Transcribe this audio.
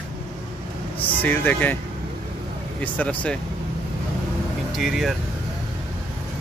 Seal देखें इस तरफ से, इंटीरियर।